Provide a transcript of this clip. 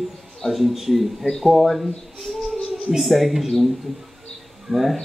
A gente recolhe e segue junto, né?